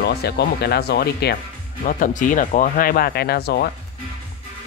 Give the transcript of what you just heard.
Nó sẽ có một cái lá gió đi kèm, nó thậm chí là có 2-3 cái lá gió.